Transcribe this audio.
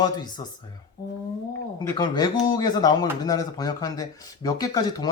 있었어요. 오. 근데 그걸 외국에서 나온 걸 우리나라에서 번역하는데 몇 개까지 동화.